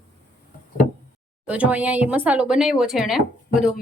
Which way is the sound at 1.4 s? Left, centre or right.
Centre.